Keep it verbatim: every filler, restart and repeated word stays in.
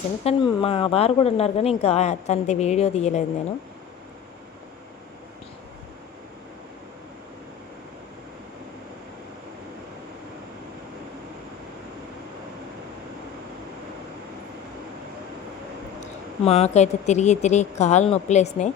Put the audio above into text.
కానీ మా వారు కూడా ఉన్నారు, కానీ ఇంకా తనది వీడియో తీయలేదు నేను. మాకైతే తిరిగి తిరిగి కాళ్ళు నొప్పులేసినాయి.